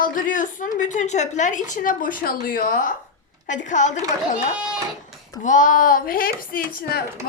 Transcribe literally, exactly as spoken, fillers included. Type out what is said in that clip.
Kaldırıyorsun, bütün çöpler içine boşalıyor. Hadi kaldır bakalım. Wow, hepsi içine.